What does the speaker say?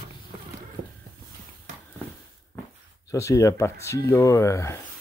Ça, c'est la partie là.